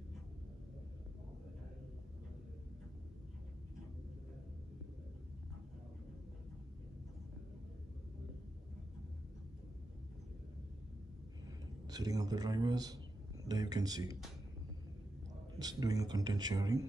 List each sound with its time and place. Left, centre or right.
11.9 s a man's voice: centre
15.6 s speech: centre